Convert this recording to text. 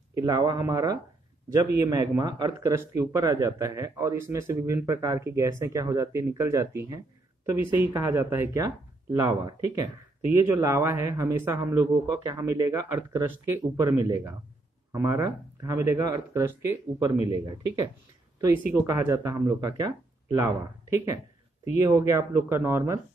कि लावा हमारा जब ये magma earth crust के ऊपर आ जाता है और इसमें से विभिन्न प्रकार की गैसें क्या हो जाती है, निकल जाती हैं, तो इसे ही कहा जाता है क्या, लावा, ठीक है। तो ये जो लावा है हमेशा हम लोगों को क्या मिलेगा, अर्थ क्रस्ट के ऊपर मिलेगा, हमारा कहाँ मिलेगा, अर्थ क्रस्ट के ऊपर मिलेगा, ठीक है। तो इसी को कहा जाता है हम लोग का क्या, लावा, ठीक है। तो ये हो गया आप लोग का नॉर्मल।